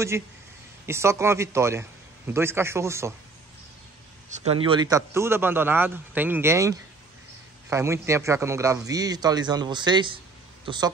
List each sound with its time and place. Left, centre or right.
0.8 s a man's voice: centre
4.3 s a man's voice: right